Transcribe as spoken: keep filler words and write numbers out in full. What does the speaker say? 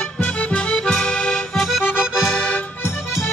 (no speech)